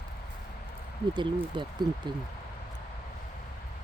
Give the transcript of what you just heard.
มีแต่ลูกแบบปึงๆ